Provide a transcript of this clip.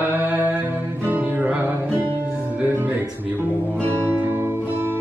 Light in your eyes that makes me warm.